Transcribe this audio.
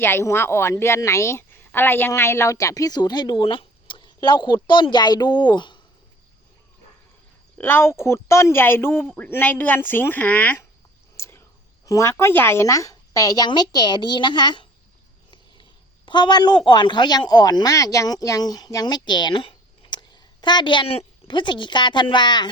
ใหญ่หัวอ่อนเดือนไหน อะไรยังไงเราจะพิสูจน์ให้ดูเนาะ เราขุดต้นใหญ่ดู เราขุดต้นใหญ่ดูในเดือนสิงหา หัวก็ใหญ่นะ แต่ยังไม่แก่ดีนะคะ เพราะว่าลูกอ่อนเขายังอ่อนมากยังไม่แก่นะ ถ้าเดือนพฤศจิกาธันวา